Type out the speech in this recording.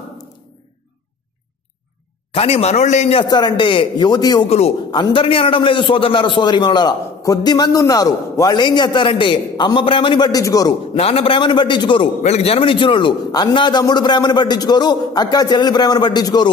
కానీ మనోళ్ళు ఏం చేస్తారంటే, యువతి యువకులు అందరినీ అనడం లేదు సోదరులారా సోదరీమణులారా, కొద్ది మంది ఉన్నారు. వాళ్ళు ఏం చేస్తారంటే అమ్మ ప్రేమని పట్టించుకోరు, నాన్న ప్రేమని పట్టించుకోరు, వీళ్ళకి జన్మనిచ్చిన వాళ్ళు అన్నా తమ్ముడు ప్రేమని పట్టించుకోరు, అక్క చెల్లెలి ప్రేమని పట్టించుకోరు.